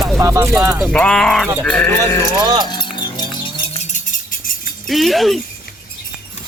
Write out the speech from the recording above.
બાપા બાપા. જો.